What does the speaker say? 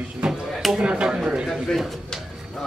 Token effect.